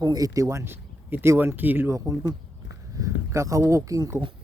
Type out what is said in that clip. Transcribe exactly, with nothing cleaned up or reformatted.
Kung eighty-one. eighty-one kilo ako nun. Kaka-walking ko.